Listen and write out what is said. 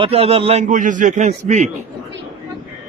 What other languages you can speak?